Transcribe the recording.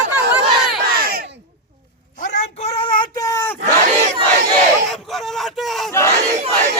हरामखोराला अटक, हरामखोराला अटक.